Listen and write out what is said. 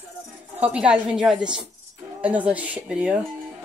Hope you guys have enjoyed this another shit video.